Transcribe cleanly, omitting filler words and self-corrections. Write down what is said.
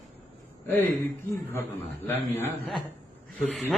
এই কি ঘটনা লামিয়া, সত্যি?